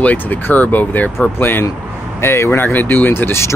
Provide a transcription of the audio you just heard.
Way to the curb over there per plan A. We're not going to do into the street.